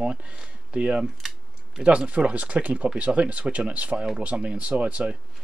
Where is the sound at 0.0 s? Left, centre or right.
Centre.